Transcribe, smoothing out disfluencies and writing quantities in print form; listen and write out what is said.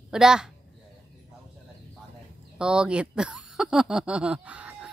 Udah. Oh gitu.